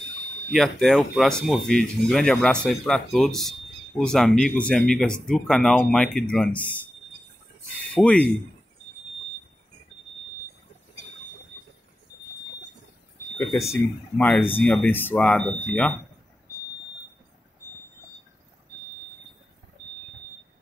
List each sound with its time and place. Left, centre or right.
0.5 s speech: centre
7.9 s speech: centre
13.7 s speech: centre